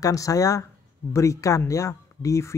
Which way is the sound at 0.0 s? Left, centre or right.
Left.